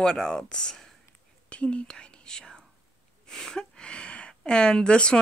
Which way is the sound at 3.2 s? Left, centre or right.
Centre.